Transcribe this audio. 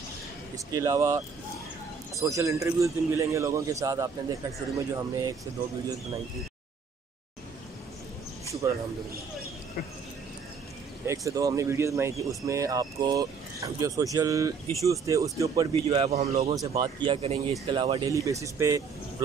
इसके अलावा social interviews भी मिलेंगे लोगों के साथ। आपने देखा शुरू में जो हमने एक से दो वीडियोस बनाई थी, शुक्र अल्हम्दुलिल्लाह, एक से दो हमने वीडियोस बनाई थी, उसमें आपको जो सोशल इश्यूज़ थे उसके ऊपर भी जो है वो हम लोगों से बात किया करेंगे। इसके अलावा डेली बेसिस पे।